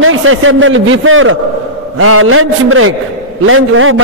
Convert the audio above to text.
Session before lunch break, lunch.